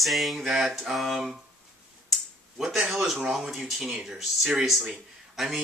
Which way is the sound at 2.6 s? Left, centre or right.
Centre.